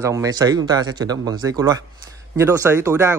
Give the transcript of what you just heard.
Dòng máy sấy chúng ta sẽ chuyển động bằng dây cô loa. Nhiệt độ sấy tối đa.